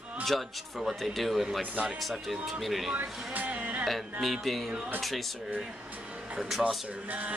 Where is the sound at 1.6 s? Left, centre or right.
Right.